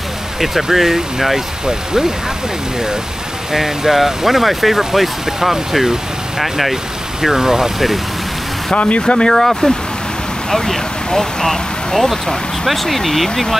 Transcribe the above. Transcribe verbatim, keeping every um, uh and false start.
It's a really nice place, really happening here. And uh, one of my favorite places to come to at night here in Roxas City. Tom, you come here often? Oh yeah, all, uh, all the time, especially in the evening. Like.